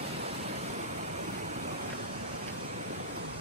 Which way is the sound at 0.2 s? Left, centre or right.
Right.